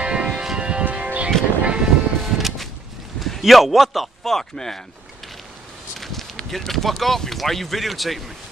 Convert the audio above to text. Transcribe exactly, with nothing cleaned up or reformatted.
Yo, what the fuck, man? Get the fuck off me. Why are you videotaping me?